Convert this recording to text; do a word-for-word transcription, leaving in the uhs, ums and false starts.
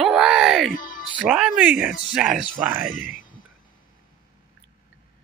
Hooray! Slimy and satisfying.